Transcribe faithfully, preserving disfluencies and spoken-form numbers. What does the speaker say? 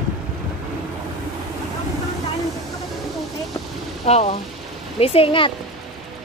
Oo. Busy, ingat.